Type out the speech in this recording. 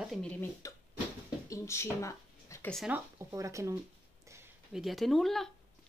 Mi rimetto in cima perché sennò ho paura che non vediate nulla.